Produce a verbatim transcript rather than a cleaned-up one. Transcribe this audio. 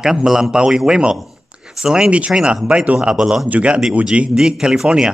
Melampaui Waymo. Selain di China, Baidu Apollo juga diuji di California.